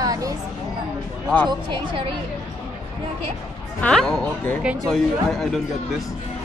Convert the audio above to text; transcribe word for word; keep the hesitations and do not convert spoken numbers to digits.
Uh, this Ah. soup change cherry. You okay? Huh? Oh, okay. Can So you, I, I don't get this.